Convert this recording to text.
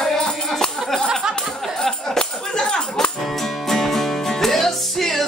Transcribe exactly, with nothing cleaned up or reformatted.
Was that a This is.